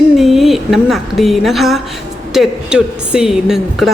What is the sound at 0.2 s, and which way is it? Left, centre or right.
A woman's voice, centre.